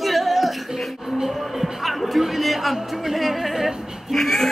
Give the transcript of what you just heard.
I'm doing it, I'm doing it.